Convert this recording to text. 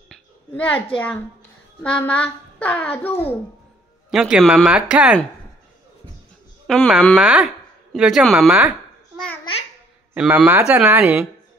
不要讲，妈妈大陆。要给妈妈看。那妈妈，要叫妈妈。妈妈。妈妈在哪里？